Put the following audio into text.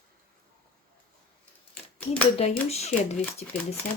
І додаю ще 250.